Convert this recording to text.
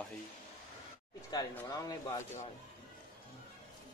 पिचकारी ना बनाऊंगा बाल्टी वाले।